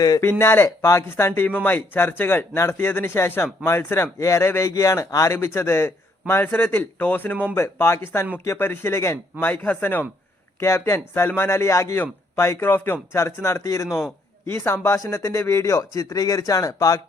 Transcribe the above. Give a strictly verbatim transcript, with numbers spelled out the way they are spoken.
പിന്നാലെ പാകിസ്ഥാൻ ടീമുമായി ചർച്ചകൾ നടത്തിയതിനു ശേഷം മത്സരം ഏറെ വൈകിയാണ് ആരംഭിച്ചത്. മത്സരത്തിൽ ടോസിനു മുമ്പ് പാകിസ്ഥാൻ മുഖ്യ പരിശീലകൻ മൈക്ക് ഹസനും ക്യാപ്റ്റൻ സൽമാൻ അലി ആഗയും പൈക്രോഫ്റ്റും ചർച്ച നടത്തിയിരുന്നു. ഈ സംഭാഷണത്തിന്റെ വീഡിയോ ചിത്രീകരിച്ചാണ് പാക്.